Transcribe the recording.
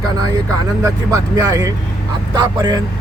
एक आनंदाची बातमी आहे. आत्तापर्यंत.